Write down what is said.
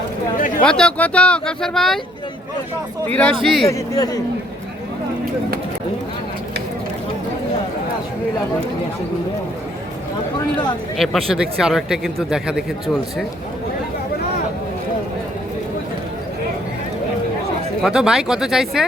কত কত কাউসার ভাই? 83। এ পাশে দেখছি আরো একটা কিন্তু দেখা দেখি চলছে। কত ভাই, কত চাইছে?